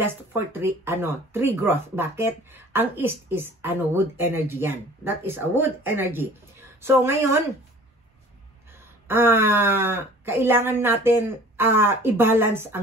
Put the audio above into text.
Best for tree growth. Bakit? Ang east is wood energy yan. That is a wood energy. So ngayon, kailangan natin i-balance ang